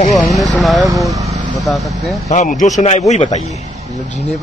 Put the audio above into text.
जो हमने सुना है वो बता सकते हैं। हाँ, जो सुना है वही बताइए।